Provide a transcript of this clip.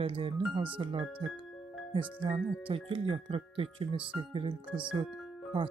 Haberlerini hazırladık. Neslihan Atagül, Yaprak Dökümü, Sefir'in Kızı.